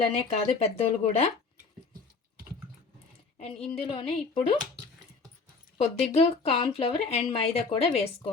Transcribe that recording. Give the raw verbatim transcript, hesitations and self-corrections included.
కాదు, పెద్దోళ్ళు కూడా. అండ్ ఇందులోనే ఇప్పుడు కొద్దిగా కార్న్ఫ్లవర్ అండ్ మైదా కూడా వేసుకోవాలి.